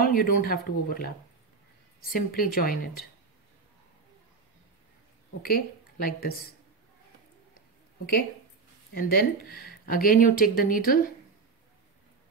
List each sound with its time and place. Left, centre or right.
0.0 s speech: left
2.1 s speech: left
5.4 s a woman's voice: left
8.9 s speech: left